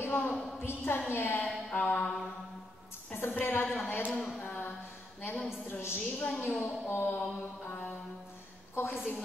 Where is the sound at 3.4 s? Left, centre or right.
Left.